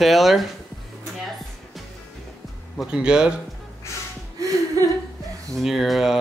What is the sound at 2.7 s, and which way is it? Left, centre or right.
Speech, centre.